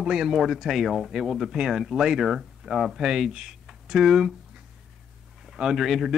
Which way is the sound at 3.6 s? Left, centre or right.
Centre.